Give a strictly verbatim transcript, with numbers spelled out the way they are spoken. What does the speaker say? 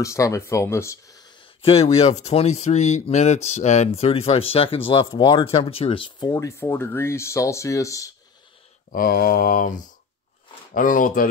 First time I filmed this. Okay, we have twenty-three minutes and thirty-five seconds left. Water temperature is forty-four degrees Celsius. Um, I don't know what that